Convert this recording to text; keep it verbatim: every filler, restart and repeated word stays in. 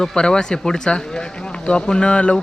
जो प्रवास आहे पुढचा तो आपण लवकर.